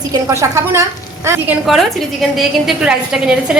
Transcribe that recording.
Chicken কষা খাবো না, চিকেন করো, চিলি চিকেন দিয়ে কিন্তু একটু রাইসটাকে নেড়ে ছেড়ে।